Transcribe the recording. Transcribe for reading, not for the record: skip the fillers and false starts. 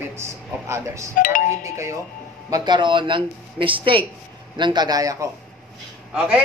Of others. Para hindi kayo magkaroon ng mistake ng kagaya ko. Okay?